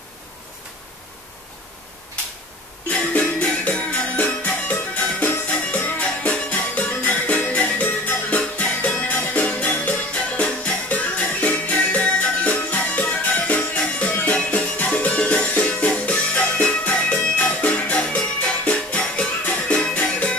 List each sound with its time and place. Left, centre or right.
2.9 s music: left